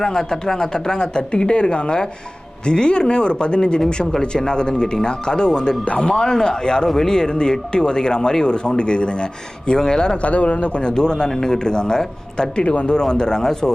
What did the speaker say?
தட்டுறாங்க தட்டுறாங்க தட்டுறாங்க, தட்டிக்கிட்டே இருக்காங்க. திடீர்னு ஒரு 15 நிமிஷம் கழிச்சு என்ன ஆகுதுன்னு கேட்டிங்கன்னா, கதவு வந்து டமால்னு யாரோ வெளியே இருந்து எட்டி உதைக்கிற மாதிரி ஒரு சவுண்டு கேட்குதுங்க. இவங்க எல்லாரும் கதவுலேருந்து கொஞ்சம் தூரம் தான் நின்றுக்கிட்டு இருக்காங்க. தட்டிட்டு கொஞ்சம் தூரம் வந்துடுறாங்க. ஸோ